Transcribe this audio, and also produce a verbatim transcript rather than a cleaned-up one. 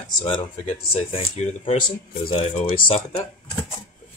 So I don't forget to say thank you to the person, 'cause I always suck at that.